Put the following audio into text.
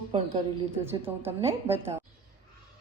પણ કરી લીધો છે, તો હું તમને બતાવું.